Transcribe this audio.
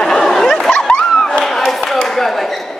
I swear to God, like.